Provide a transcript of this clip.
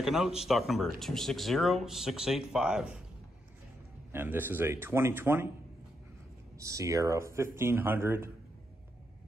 Checking out stock number 260685. And this is a 2020 Sierra 1500.